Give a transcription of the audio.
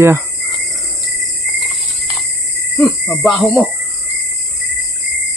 Yeah. Mabaho mo.